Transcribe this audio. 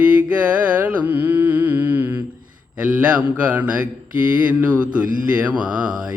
എല്ലാം കണക്കിനു തുല്യമായി.